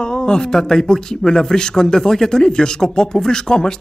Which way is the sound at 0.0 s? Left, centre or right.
Left.